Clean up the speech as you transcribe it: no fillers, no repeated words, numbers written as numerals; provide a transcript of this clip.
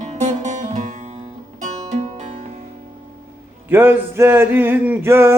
Gözlerin.